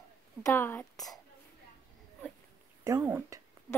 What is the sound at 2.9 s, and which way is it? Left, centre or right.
Speech, centre.